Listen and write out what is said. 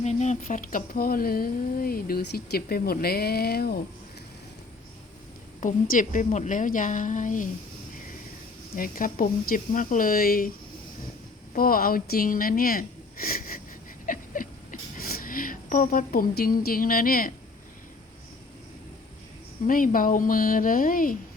ไม่น่าฟัดกับพ่อเลย ดูสิเจ็บไปหมดแล้ว ผมเจ็บไปหมดแล้วยาย ยายครับผมเจ็บมากเลย พ่อเอาจริงนะเนี่ย พ่อพัดผมจริง ๆ นะเนี่ย ไม่เบามือเลย